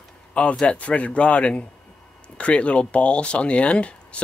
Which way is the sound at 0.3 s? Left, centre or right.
Left.